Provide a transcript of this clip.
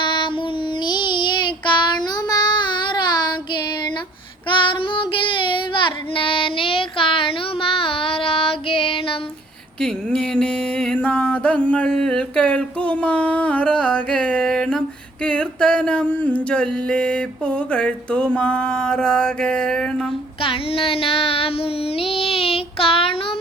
കണ്ണനാമുണ്ണിയെ കാണുമാറാകേണം, കാർമുകിൽ വർണ്ണനെ കാണുമാറാകേണം. കിങ്ങിണി നാദങ്ങൾ കേൾക്കുമാറാകേണം, കീർത്തനം ചൊല്ലി പുകഴ്ത്തുമാറാകേണം. കണ്ണനാമുണ്ണിയെ.